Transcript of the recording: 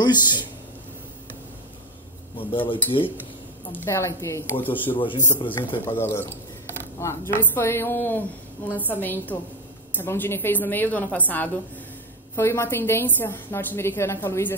Juice, uma bela IPA. Uma bela IPA. Enquanto eu sirvo a gente, apresenta aí pra galera. Vamos lá, Juice foi um lançamento que a Blondine fez no meio do ano passado. Foi uma tendência norte-americana com a Luísa.